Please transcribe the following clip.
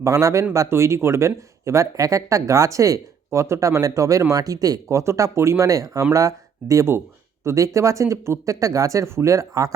বানাবেন বা তৈরি করবেন। এবার এক একটা গাছে কতটা, মানে টবের মাটিতে কতটা পরিমাণে আমরা দেব। তো দেখতে পাচ্ছেন যে প্রত্যেকটা গাছের ফুলের আকার।